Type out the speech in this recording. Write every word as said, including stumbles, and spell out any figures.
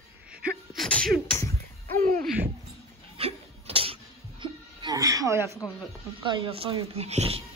Oh yeah, I forgot, I forgot your phone.